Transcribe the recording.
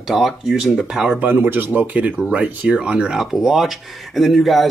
Dock using the power button, which is located right here on your Apple Watch. And then you guys